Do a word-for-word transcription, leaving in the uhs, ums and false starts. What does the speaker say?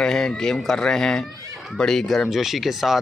रहे हैं, गेम कर रहे हैं बड़ी गर्मजोशी के साथ।